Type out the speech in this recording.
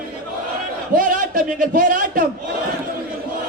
போராட்டம் எங்கள் போராட்டம்.